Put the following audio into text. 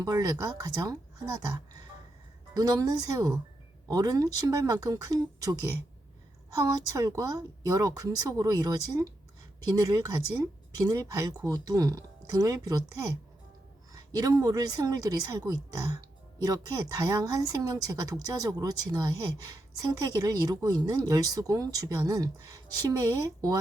벌레가 가장 흔하다. 눈 없는 새우, 어른 신발만큼 큰 조개, 황화철과 여러 금속으로 이뤄진 비늘을 가진 비늘발고둥 등을 비롯해 이름 모를 생물들이 살고 있다. 이렇게 다양한 생명체가 독자적으로 진화해 생태계를 이루고 있는 열수공 주변은 심해의